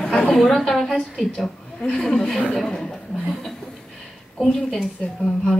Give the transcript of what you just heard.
가끔 오락가락 할 수도 있죠. 공중 댄스 그러면 바로.